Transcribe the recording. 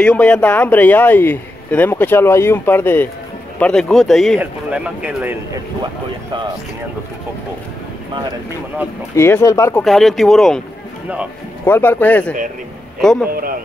Yumba ya anda hambre ya y tenemos que echarlo ahí un par de good ahí. El problema es que el chubasco ya está poniéndose un poco más agresivo nosotros. ¿Y ese es el barco que salió en tiburón? No. ¿Cuál barco es ese? Ferry. ¿Cómo?